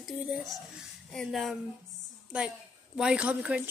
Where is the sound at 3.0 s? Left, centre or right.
Centre.